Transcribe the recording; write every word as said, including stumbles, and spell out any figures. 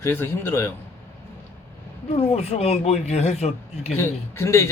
그래서 힘들어요. 눈 없으면 뭐 이렇게 해서 이렇게 그, 근데 이제.